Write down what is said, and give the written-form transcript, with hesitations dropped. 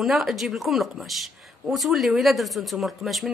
تجيب لكم القماش، وتوليو الا درتو نتوما القماش من.